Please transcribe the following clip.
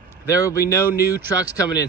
There will be no new trucks coming in.